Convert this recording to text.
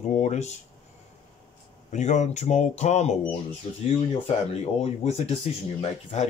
Waters, and you go into more calmer waters with you and your family, or with a decision you make. You've had